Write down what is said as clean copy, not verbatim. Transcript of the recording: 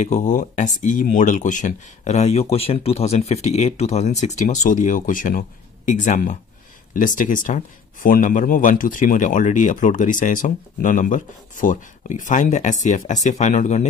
हो SE model question र यो क्वेसन 2058 2060 मा सोधिएको क्वेसन हो इक्जाममा। Let's take start. 4 नम्बरमा 1 2 3 मैले अलरेडी अपलोड गरिसकेको छौँ। न number 4, find the HCF। HCF find out गर्ने।